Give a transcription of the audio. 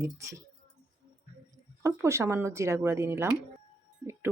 নিচ্ছি। অল্প সামান্য জিরা গুঁড়া দিয়ে নিলাম। একটু।